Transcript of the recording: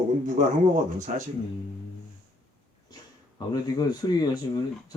무관한 거거든 사실은. 아무래도 이거 수리하시면.